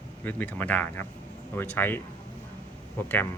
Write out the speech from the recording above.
USB ธรรมดานะครับ โดยใช้ โปรแกรม